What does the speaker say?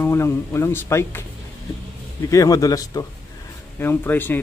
Walang spike. Hindi kaya madulas to. Yung price niya.